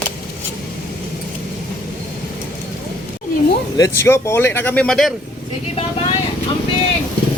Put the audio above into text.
Let's go, pauli na kami, Mader. Sige, bye-bye. Amping.